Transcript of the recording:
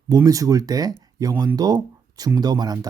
몸이 죽을 때 영혼도 죽는다고 말한다.